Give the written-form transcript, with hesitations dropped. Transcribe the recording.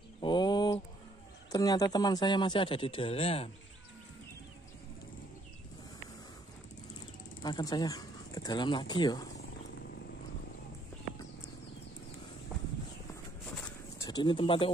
Oh, ternyata teman saya masih ada di dalam. Akan saya ke dalam lagi ya. Jadi ini tempatnya.